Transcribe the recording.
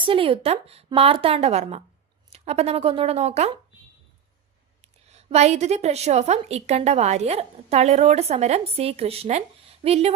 യുദ്ധം മാർത്താണ്ഡവർമ്മ. അപ്പം നമുക്കൊന്നുകൂടെ നോക്കാം. വൈദ്യുതി പ്രക്ഷോഭം ഇക്കണ്ട വാര്യർ, തളിറോഡ് സമരം സി കൃഷ്ണൻ,